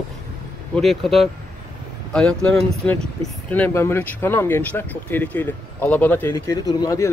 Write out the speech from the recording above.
Oraya kadar ayaklarının üstüne ben böyle çıkamam gençler. Çok tehlikeli. Allah bana tehlikeli durumlarda.